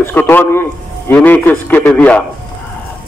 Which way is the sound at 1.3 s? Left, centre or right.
Left.